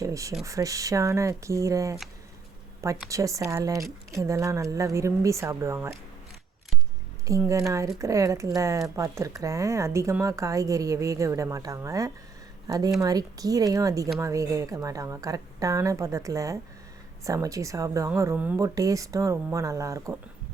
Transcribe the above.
விஷயம். ஃப்ரெஷ்ஷான கீரை, பச்சை சாலட் இதெல்லாம் நல்லா விரும்பி சாப்பிடுவாங்க. இங்கே நான் இருக்கிற இடத்துல பார்த்துருக்குறேன், அதிகமாக காய்கறியை வேக விட மாட்டாங்க. அதே மாதிரி கீரையும் அதிகமாக வேக வைக்க மாட்டாங்க. கரெக்டான பதத்தில் சமைச்சி சாப்பிடுவாங்க. ரொம்ப டேஸ்ட்டும் ரொம்ப நல்லாயிருக்கும்.